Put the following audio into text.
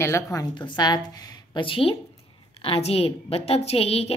લખવાની. તો 7. પછી આ જે બતક છે એ.